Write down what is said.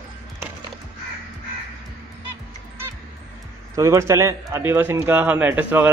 तो व्यूअर्स चलें अभी बस इनका हम एड्रेस वगैरह।